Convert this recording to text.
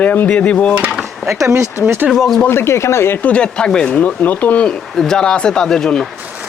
RAM দিয়ে দিব। একটা মিস্ট্রি বক্স বলতে কি এখানে A to Z থাকবে নতুন যারা আছে তাদের জন্য।